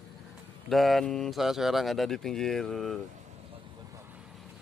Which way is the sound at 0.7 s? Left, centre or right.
Centre.